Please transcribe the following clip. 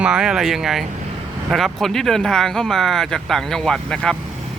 ไม้อะไรยังไง นะครับ คนที่เดินทางเข้ามาจากต่างจังหวัดนะครับ